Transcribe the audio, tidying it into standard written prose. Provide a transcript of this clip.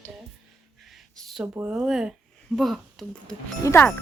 З собою, але багато буде. І так,